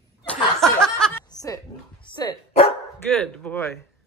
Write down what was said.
Sit, sit, sit. Good boy.